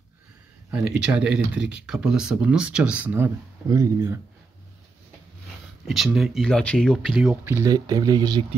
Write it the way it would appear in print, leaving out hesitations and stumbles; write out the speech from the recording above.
Hani içeride elektrik kapalıysa bu nasıl çalışsın abi? Öyle diyeyim ya. İçinde illa şey yok, pili yok, pille devreye girecek.